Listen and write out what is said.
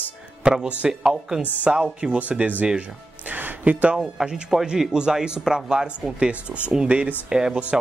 para você alcançar o que você deseja. Então, a gente pode usar isso para vários contextos. Um deles é você